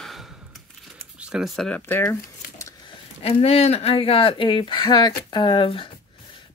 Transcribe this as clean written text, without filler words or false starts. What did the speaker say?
I'm just gonna set it up there. And then I got a pack of